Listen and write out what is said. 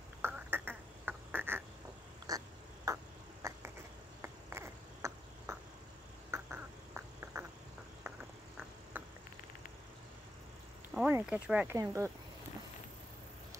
I wanted to catch a raccoon, but.